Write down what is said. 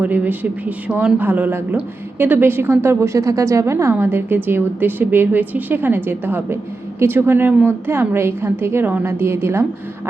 পরিবেশে ভীষণ ভালো লাগলো, কিন্তু বেশিক্ষণ তো আর বসে থাকা যাবে না, আমাদেরকে যে উদ্দেশ্যে বের হয়েছি সেখানে যেতে হবে। কিছুক্ষণের মধ্যে আমরা এখান থেকে রওনা দিয়ে দিলাম।